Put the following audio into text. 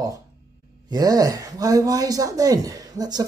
Yeah, why is that then? Let's have